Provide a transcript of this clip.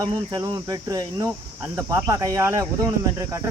வளமும் செல்வமும் பெற்று இன்னும் அந்த பாப்பா கையால் உதவணும் என்று கற்ற.